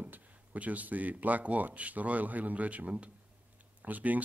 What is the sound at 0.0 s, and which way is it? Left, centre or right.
A man's voice, right.